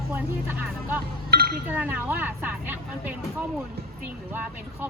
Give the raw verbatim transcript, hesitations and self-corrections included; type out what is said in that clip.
ควรที่จะอ่านแล้วก็คิดพิจารณาว่าสารเนี้ยมันเป็นข้อมูลจริงหรือว่าเป็นข้อ